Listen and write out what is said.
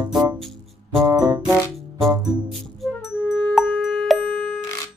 (no speech)